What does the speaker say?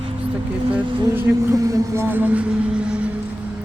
Ось такий передплужник крупним планом.